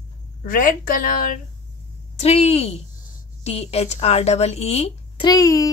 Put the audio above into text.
Red color. 3. T-H-R-E-E 3.